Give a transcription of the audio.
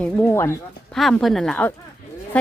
หมู่อันพราหมณ์เพิ่นนั่นล่ะเอาใส่